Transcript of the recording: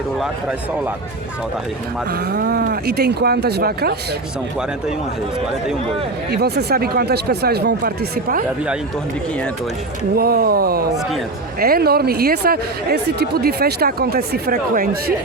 O lato traz só o lato, solta a reis no mato. Ah, e tem quantas vacas? São 41 reis, 41 boi. E você sabe quantas pessoas vão participar? Deve ir aí em torno de 500 hoje. Uou! 500. É enorme. E esse tipo de festa acontece frequente?